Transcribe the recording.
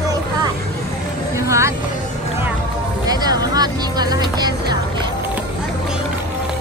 Hot. You hot? Yeah. ດຽວມາຮອດນີ້ກ່ອນແລ້ວໃຫ້ແກ້ເສື້ອ ໂອເຄ? Okay.